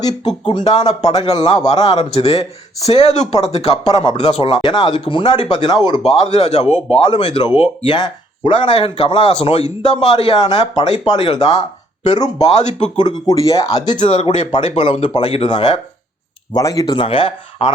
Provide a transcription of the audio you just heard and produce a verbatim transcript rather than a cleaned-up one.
பாதிப்புக்குண்டான படங்கள்லாம் வர ஆரம்பிச்சது சேது படத்துக்கு அப்புறம் அப்படிதான் சொல்லலாம். ஏன்னா அதுக்கு முன்னாடி பார்த்தீங்கன்னா ஒரு பாரதி ராஜாவோ பாலு மகேந்திராவோ ஏன் உலகநாயகன் கமலஹாசனோ இந்த மாதிரியான படைப்பாளிகள் தான் பெரும் பாதிப்பு கொடுக்கக்கூடிய அதிர்ச்சி தரக்கூடிய படைப்புகளை வந்து பழகிட்டு இருந்தாங்க வழங்கிட்டு இருந்தாங்க. ஆனால்.